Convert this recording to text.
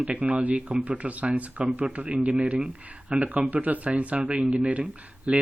Technology, computer science, computer engineering and computer science and engineering.